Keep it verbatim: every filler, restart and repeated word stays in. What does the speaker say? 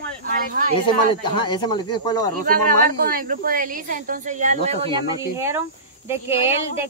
Maletín. Ese maletín, ajá, ese maletín después lo agarró su mamá. Iba a grabar con el grupo de Elisa, entonces ya luego No está su ya me mamá aquí. dijeron de que él, de